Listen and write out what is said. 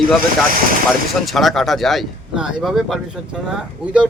এইভাবে গাছ পারমিশন ছাড়া কাটা যায়? না, এভাবে পারমিশন ছাড়া, উইদাউট।